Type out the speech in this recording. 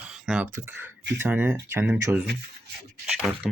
Ne yaptık? Bir tane kendim çözdüm. Çıkarttım.